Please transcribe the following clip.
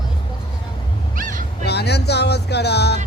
प्राण्यांचा आवाज काढा.